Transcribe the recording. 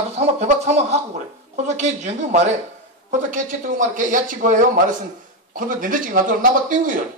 ཚོ་ཚང་མ་བོད་པ་ཚང་མ་ཧ་གོ་གི་རེད། ཁོ་ཚོ་སྐད་འཇོན་གི་མ་རེད། ཁོ་ཚོ་སྐད་བྱེད་ཐུབ་ཀྱི་མ་རེད། སྐད་ཡ་བྱེད་དགོས་ཡ་ཡོད་མ་རེད་ཟེར། ཁོ་ཚོ་འདི་འདྲ་ཅིག་ང་ཚོ་ལ་རྣམ་པ་སྟོན་གི་ཡོད་རེད།